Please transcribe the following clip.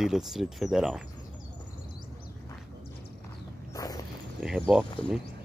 Distrito Federal. Tem reboque também.